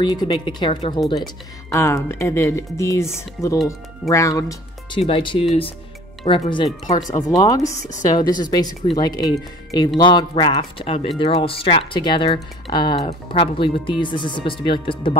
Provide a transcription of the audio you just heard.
You could make the character hold it. And then these little round 2x2s represent parts of logs. So this is basically like a log raft, and they're all strapped together. Probably with these, this is supposed to be like the